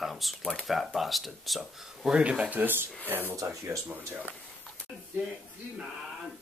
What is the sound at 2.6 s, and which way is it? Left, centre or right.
Speech, right.